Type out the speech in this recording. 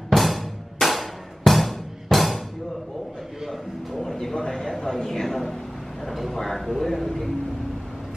Chưa, 4 là chưa, 4 là chỉ có hai hát thôi, nhẹ thôi. Đó là cái hòa cuối.